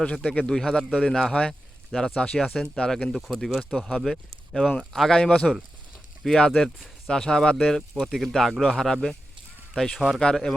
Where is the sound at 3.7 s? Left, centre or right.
Centre.